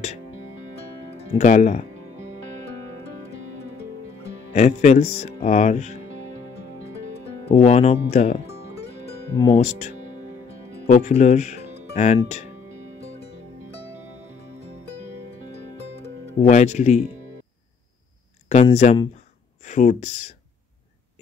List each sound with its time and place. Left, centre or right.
1.1 s speech: left
4.6 s speech: left
7.4 s speech: left
9.4 s speech: left
16.0 s speech: left
18.5 s speech: left